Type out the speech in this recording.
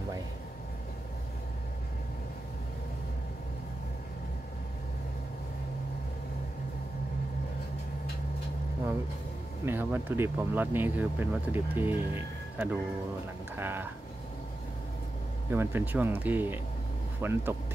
ไว ว่า นี่ครับวัตถุดิบผมล็อตนี้คือเป็นวัตถุดิบที่ถ้าดูหลังคา คือมันเป็นช่วงที่ ฝนตก